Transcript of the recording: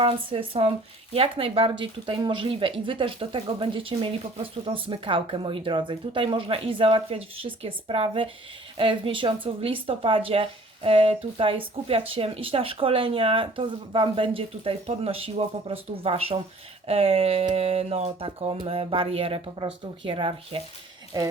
Awansy są jak najbardziej tutaj możliwe i Wy też do tego będziecie mieli po prostu tą smykałkę, moi drodzy. Tutaj można i załatwiać wszystkie sprawy w miesiącu, w listopadzie, tutaj skupiać się, iść na szkolenia, to Wam będzie tutaj podnosiło po prostu Waszą no taką barierę, po prostu hierarchię.